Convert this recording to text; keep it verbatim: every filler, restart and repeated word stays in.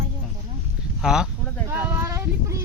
हाँ।